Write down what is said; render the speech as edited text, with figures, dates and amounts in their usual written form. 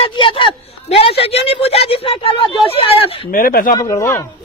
दिया था, मेरे से क्यों नहीं पूछा जिसमें कल वो जोशी आया था? मेरे पैसे वापस कर दो।